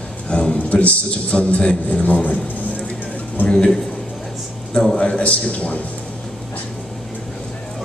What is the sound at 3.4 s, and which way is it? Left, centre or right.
Speech, left.